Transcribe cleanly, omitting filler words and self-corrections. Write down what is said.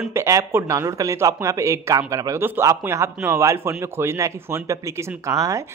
Phone पे app को download कर लें तो आपको यहाँ पे एक काम करना पड़ेगा दोस्तों, आपको यहाँ पे अपने मोबाइल फ़ोन में खोजना है कि फ़ोन पे एप्लीकेशन कहाँ है।